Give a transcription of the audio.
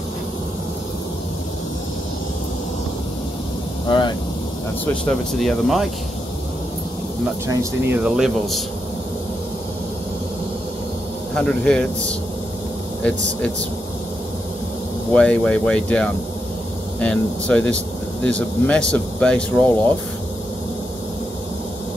All right, I've switched over to the other mic. I've not changed any of the levels. 100 hertz, it's way, way, way down. And so there's a massive bass roll off.